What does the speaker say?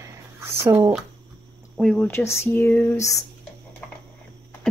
So we will just use a